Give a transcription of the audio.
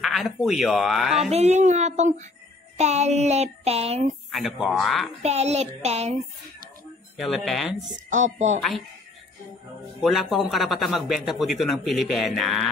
Ah, ano po yun? Pabili nga pong Philippines. Ano po? Philippines. Philippines? Opo. Ay, wala po akong karapatan magbenta po dito ng Pilipinas.